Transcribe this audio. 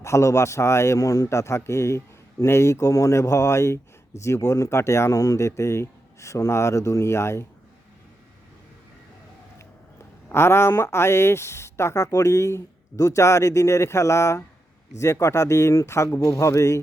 ভালোবাসায় মনটা থাকে, নেই কো মনে ভয়, জীবন কাটে আনন্দেতে সোনার দুনিয়ায়। আরাম আয়েশ টাকা কড়ি দু চার দিনের খেলা, যে কটা দিন থাকবো ভবে।